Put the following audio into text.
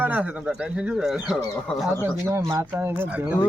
આ તો જીગા માતા છે.